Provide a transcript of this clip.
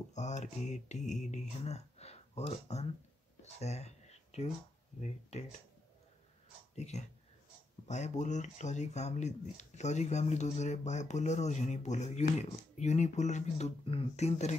है ना, और अनसैचुरेटेड, ठीक है। Bipolar logic family दो तरह, बाइपोलर और यूनिपोलर। यूनिपोलर भी दो तीन तरह।